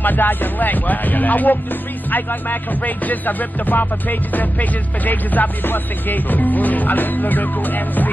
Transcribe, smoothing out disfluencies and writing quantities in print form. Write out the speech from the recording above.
My dialect. I walk the streets, I like mad courageous. I rip the rhyme for pages and pages for days. I be busting gauges. I live lyrical MC.